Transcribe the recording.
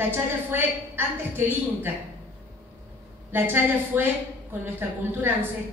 La chaya fue antes que el Inca. La chaya fue con nuestra cultura ancestral.